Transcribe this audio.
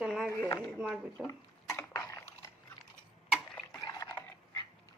ಚೆನ್ನಾಗಿ ಇದು ಮಾಡಿಬಿಟ್ಟು.